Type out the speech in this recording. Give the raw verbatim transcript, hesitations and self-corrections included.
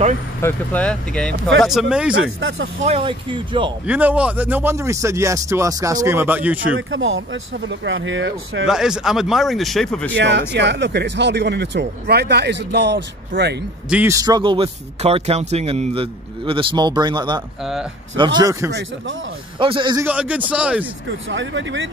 Sorry? Poker player, the game. That's amazing. That's, that's a high I Q job. You know what? No wonder he said yes to us asking him about YouTube. I mean, come on, let's have a look around here. So that is, I'm admiring the shape of his skull. yeah, Yeah, look at it. It's hardly gone in at all. Right, that is a large brain. Do you struggle with card counting and the, with a small brain like that? Uh, I'm joking. It's large. Oh, has he got a good size? It's good size.